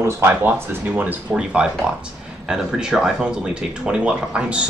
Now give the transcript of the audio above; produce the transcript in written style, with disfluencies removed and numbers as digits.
Was 5 watts, this new one is 45 watts. And I'm pretty sure iPhones only take 20 watts. I'm so